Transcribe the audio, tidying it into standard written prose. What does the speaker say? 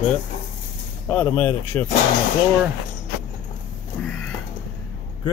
Bit. Automatic shift on the floor.